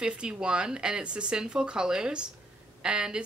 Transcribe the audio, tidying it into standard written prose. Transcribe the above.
51, and it's the Sinful Colors, and it's